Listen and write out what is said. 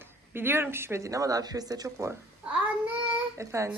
Biliyorum pişmediğini ama daha pişmesine çok var. Anne. Efendim.